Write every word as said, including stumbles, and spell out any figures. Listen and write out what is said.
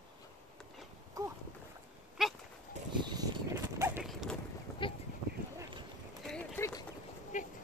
Gå. Rätt. Rätt. Tryck. Rätt.